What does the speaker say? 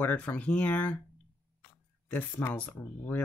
Ordered from here. This smells really